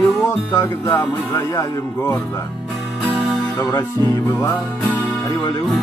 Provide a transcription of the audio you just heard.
И вот тогда мы заявим гордо, что в России была революция.